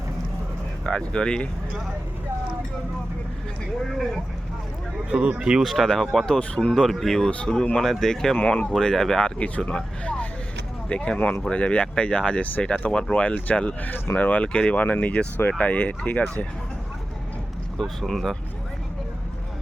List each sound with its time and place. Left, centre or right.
0.9 s speech: centre
3.8 s speech: centre
5.0 s speech: centre
5.6 s speech: centre
6.3 s speech: centre
8.4 s speech: left
8.7 s speech: centre
9.2 s speech: left
13.9 s speech: left
17.7 s speech: centre